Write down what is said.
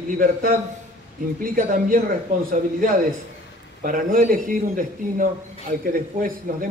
Libertad implica también responsabilidades para no elegir un destino al que después nos demos.